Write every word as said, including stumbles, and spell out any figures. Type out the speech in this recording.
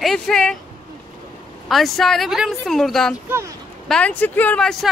Efe, aşağı inebilir misin buradan? Ben çıkıyorum aşağı.